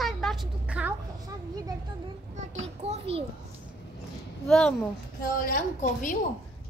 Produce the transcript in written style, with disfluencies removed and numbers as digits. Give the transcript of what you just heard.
Tá debaixo do carro, eu sabia, deve estar dentro daquele covil. Vamos. Quer olhar no covil?